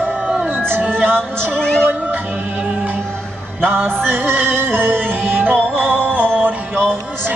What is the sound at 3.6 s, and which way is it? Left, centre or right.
Music, right.